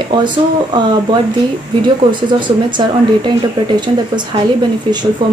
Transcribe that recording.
I also bought the video courses of Sumit sir on data interpretation that was highly beneficial for